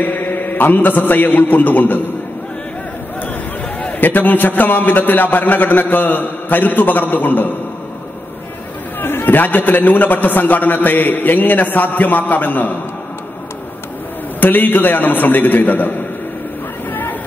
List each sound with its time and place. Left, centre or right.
0.0 s a man's voice: left
4.0 s a man's voice: left
9.0 s a man's voice: left
14.4 s a man's voice: left